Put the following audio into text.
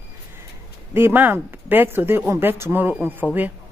The man beg today own, beg tomorrow own for where?